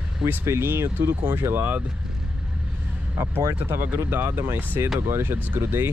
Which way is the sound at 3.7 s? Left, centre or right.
Right.